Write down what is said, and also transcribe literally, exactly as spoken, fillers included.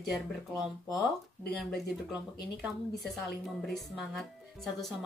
Belajar berkelompok. Dengan belajar berkelompok ini kamu bisa saling memberi semangat satu sama